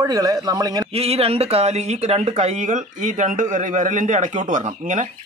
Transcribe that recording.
കോഴികളെ നമ്മളിങ്ങനെ ഈ രണ്ട് കാല്, ഈ രണ്ട് കൈകൾ ഈ രണ്ട് വിരലിന്റെ ഇടയ്ക്കോട്ട് വരണം. ഇങ്ങനെ.